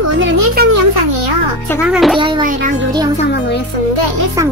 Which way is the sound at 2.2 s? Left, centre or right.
Centre.